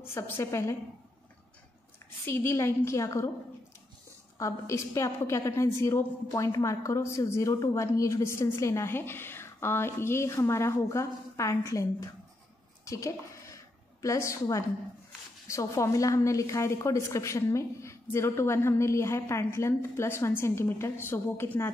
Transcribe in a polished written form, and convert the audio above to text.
सबसे पहले सीधी लाइन किया करो। अब इस पे आपको क्या करना है, 0 पॉइंट मार्क करो। सो 0 to 1 ये जो डिस्टेंस लेना है, ये हमारा होगा पैंट लेंथ, ठीक है, +1। सो फॉर्मूला हमने लिखा है, देखो डिस्क्रिप्शन में, 0 to 1 हमने लिया है pant length plus 1 centimetre. सो वो कितना